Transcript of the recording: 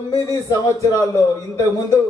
9 సంవత్సరాల్లో ఇంతకుముందు.